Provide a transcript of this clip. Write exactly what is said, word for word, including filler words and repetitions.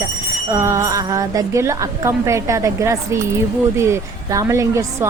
ఆ, దగ్గరలో అక్కంపేట దగ్గర శ్రీ విభూది రామలింగేశ్వర.